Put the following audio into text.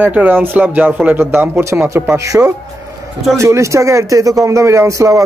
একটা round slab, যার ফলে এটার দাম পড়ছে মাত্র 540 টাকা। এর চাইতে কম দামি রাউন্ড স্ল্যাব।